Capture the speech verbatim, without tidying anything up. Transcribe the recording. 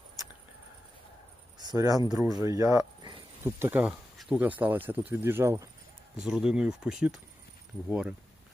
Сорян, друже, я... Тут така штука сталася. Я тут від'їжджав з родиною в похід в гори.